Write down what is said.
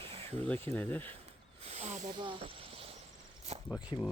Şuradaki nedir? Aa baba. Bakayım.